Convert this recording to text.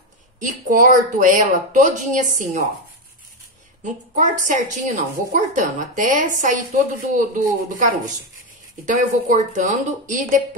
E corto ela todinha assim, ó. Não corto certinho, não. Vou cortando até sair todo do caroço. Então, eu vou cortando e depois.